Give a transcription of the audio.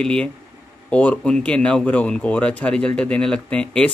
लिए, और उनके नवग्रह उनको और अच्छा रिजल्ट देने लगते हैं।